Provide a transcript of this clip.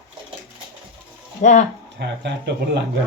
যা। থাক, আর টোপর লাগবে।